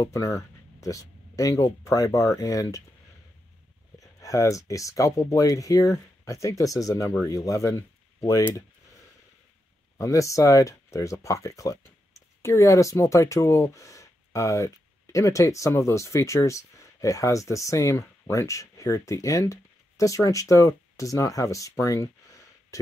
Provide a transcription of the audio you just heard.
Opener, this angled pry bar end has a scalpel blade here. I think this is a number 11 blade. On this side, there's a pocket clip. Giriatus Multi-Tool imitates some of those features. It has the same wrench here at the end. This wrench, though, does not have a spring.